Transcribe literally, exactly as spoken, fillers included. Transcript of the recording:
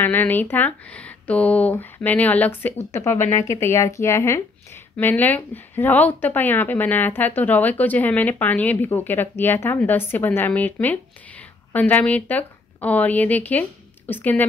खाना नहीं था, तो मैंने अलग से उत्तपा बना के तैयार किया है। मैंने रवा उत्तपा यहाँ पे बनाया था, तो रवे को जो है मैंने पानी में भिगो के रख दिया था दस से पंद्रह मिनट में, पंद्रह मिनट तक। और ये देखिए उसके अंदर।